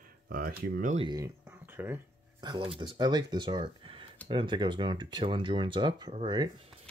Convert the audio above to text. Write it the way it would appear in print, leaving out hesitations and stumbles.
Humiliate. Okay. I love this. I like this art. I didn't think I was going to. Killing joins up. All right.